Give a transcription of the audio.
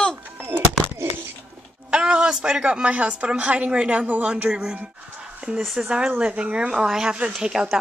I don't know how a spider got in my house, but I'm hiding right now in the laundry room. And this is our living room. Oh, I have to take out that